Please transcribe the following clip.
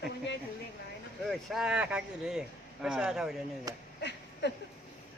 ตัวใหญ่ถือเลขหลายเนาะ เออซาคักอีหลีภาษาเท่าเดี๋ยวนี้แหละ